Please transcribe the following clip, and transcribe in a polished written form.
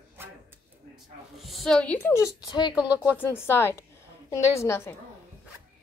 So you can just take a look what's inside, and there's nothing.